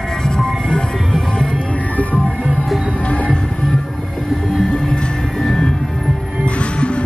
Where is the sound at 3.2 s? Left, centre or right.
Left.